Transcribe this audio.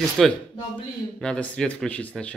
Стой. Да блин. Надо свет включить сначала.